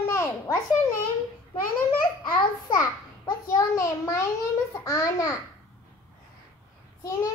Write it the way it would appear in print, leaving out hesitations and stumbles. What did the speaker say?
Name? What's your name? My name is Elsa. What's your name? My name is Anna. See you.